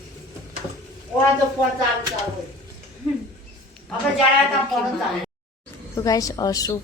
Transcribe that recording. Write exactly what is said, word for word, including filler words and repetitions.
ઓય તો ફોન ચાલુ ચાલુ હોય. આપણે જ્યારે હતા ફોન ચાલુ. તો ગાઈસ, અશુભ.